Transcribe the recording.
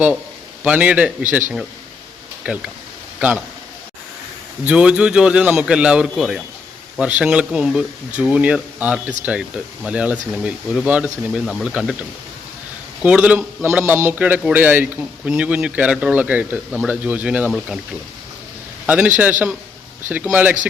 അപ്പോൾ പണിയുടെ വിശേഷങ്ങൾ കേൾക്കാം, കാണാം. ജോജു ജോർജിനെ നമുക്കെല്ലാവർക്കും അറിയാം. വർഷങ്ങൾക്ക് മുമ്പ് ജൂനിയർ ആർട്ടിസ്റ്റായിട്ട് മലയാള സിനിമയിൽ ഒരുപാട് സിനിമയിൽ നമ്മൾ കണ്ടിട്ടുണ്ട്. കൂടുതലും നമ്മുടെ മമ്മൂക്കയുടെ കൂടെയായിരിക്കും കുഞ്ഞു കുഞ്ഞു ക്യാരക്ടറുകളൊക്കെ ആയിട്ട് നമ്മുടെ ജോജുവിനെ നമ്മൾ കണ്ടിട്ടുള്ളത്. അതിനുശേഷം ശരിക്കും അയാൾ.